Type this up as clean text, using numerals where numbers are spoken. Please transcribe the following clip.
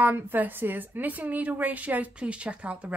Versus knitting needle ratios, please check out the